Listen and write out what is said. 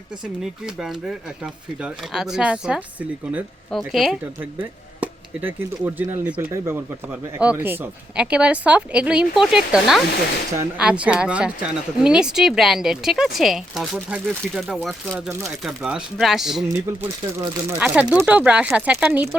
থাকতেছে মিনিট্রি ব্র্যান্ডের একটা ফিডার, একেবারে সফট সিলিকনের একটা ফিডার থাকবে। এটা কিন্তু অরিজিনাল নিপলটাই ব্যবহার করতে পারবে, একেবারে সফট। একেবারে সফট। এগুলো ইম্পোর্টেড তো না? চায়না। আচ্ছা, চায়নাতে। মিনিস্ট্রি ব্র্যান্ডেড, ঠিক আছে। তারপর থাকবে ফিটারটা ওয়াশ করার জন্য একটা ব্রাশ। ব্রাশ। এবং নিপল পরিষ্কার করার জন্য একটা। আচ্ছা, দুটো ব্রাশ আছে, একটা নিপল।